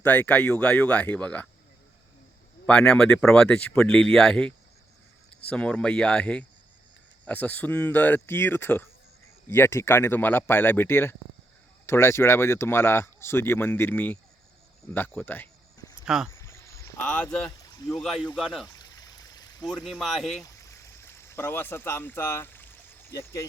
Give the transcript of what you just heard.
एका योगायोग आहे बघा, पाण्यामध्ये प्रवाहाची पडलेली आहे, समोर मैया आहे. असं सुंदर तीर्थ या ठिकाणी तुम्हाला पाहायला भेटेल. थोड्याच वेळामध्ये तुम्हाला सूर्य मंदिर मी दाखवत आहे. हां. आज योगायोगानं पौर्णिमा आहे. प्रवासाचा आमचा 81.